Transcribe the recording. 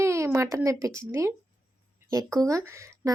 Mutton తెప్పించింది ఎక్కువగా.